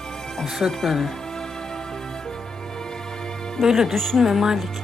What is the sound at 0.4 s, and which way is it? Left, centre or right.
Speech, centre.